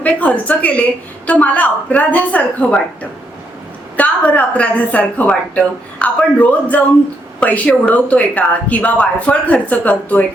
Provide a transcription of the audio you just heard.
रुपये खर्च केले तर मला अपराधासारखं वाटतं. का बरं अपराधासारखं वाटतं? आपण रोज जाऊन पैसे उडवतोय का किंवा वायफळ खर्च करतोय?